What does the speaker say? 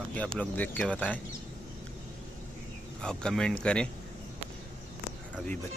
बाकी आप लोग देख के बताएं और कमेंट करें। अभी।